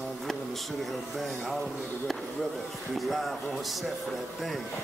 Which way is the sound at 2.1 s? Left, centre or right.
Centre.